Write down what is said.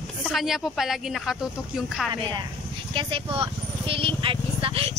Sa kanya po palagi nakatutok yung camera. Kasi po, feeling artista.